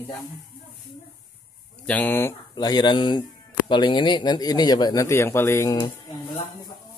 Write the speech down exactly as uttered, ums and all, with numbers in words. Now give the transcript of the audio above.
Yang lahiran paling ini nanti ini ya Pak, nanti yang paling Yang belang ini, Pak.